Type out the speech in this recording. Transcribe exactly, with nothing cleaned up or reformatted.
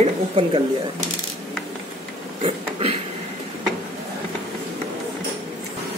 Open कर लिया है।